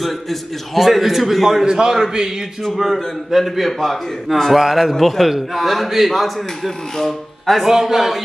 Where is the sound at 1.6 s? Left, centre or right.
Centre.